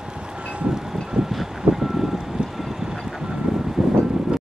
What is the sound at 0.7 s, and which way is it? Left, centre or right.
Wind chime, centre.